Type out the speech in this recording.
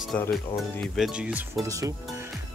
Started on the veggies for the soup.